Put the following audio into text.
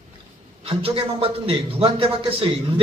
한쪽에만 받던데 누구한테 받겠어요?